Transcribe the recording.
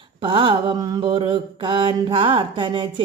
പാവം പൊറുക്കാൻ പ്രാർത്ഥന.